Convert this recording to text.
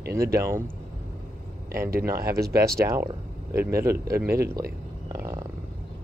in the dome and did not have his best hour, admittedly.